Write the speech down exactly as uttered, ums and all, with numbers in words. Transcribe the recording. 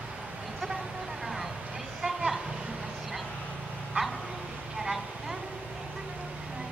いちばん乗り場を列車が通過します。危ないですから、黄色い点字ブロックの。